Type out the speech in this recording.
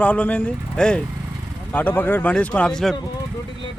Problem ఏంది? ఏ auto పక్క పెట్టి బండి తీసుకొని ఆఫీస్లో పెట్టు. డ్యూటీకి లేట్.